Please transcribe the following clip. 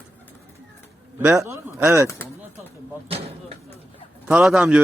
Evet. Talat amca.